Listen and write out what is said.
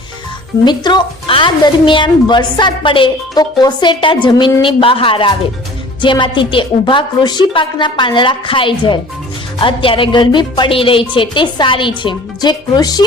મિત્રો, આ દરમિયાન વરસાદ પડે તો કોસેટા જમીનની બહાર આવે, જેમાંથી તે ઊભા કૃષિ પાકના પાંદડા ખાઈ જાય. અત્યારે ગરમી પડી રહી છે તે સારી છે, જે કૃષિ.